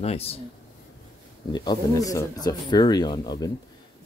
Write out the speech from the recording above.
Nice. And the oven is a Furrion oven.